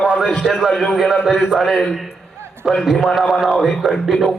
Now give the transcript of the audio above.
माझा स्टेजला जीव गेला तरी चालेल, पण भीमानामा नाव हे कंटिन्यू.